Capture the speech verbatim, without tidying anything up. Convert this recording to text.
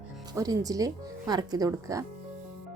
ഒരു ഇഞ്ചിൽ മാർക്ക് ചെയ്ത് കൊടുക്കുക.